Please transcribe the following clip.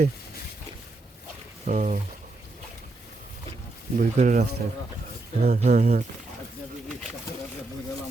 ও, বইকরের রাস্তায়। হ্যাঁ হ্যাঁ হ্যাঁ।